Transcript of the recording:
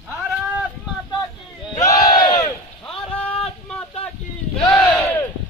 भारत माता की जय। भारत माता की जय।